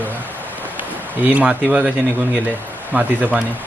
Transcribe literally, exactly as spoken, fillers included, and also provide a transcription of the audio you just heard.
ही माती बघ कशी निघून गेले, मातीचं पाणी.